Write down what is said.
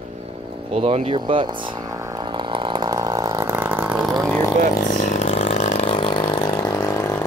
Hold on to your butts. Hold on to your butts.